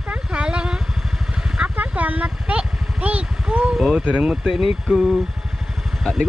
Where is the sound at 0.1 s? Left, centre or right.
Right.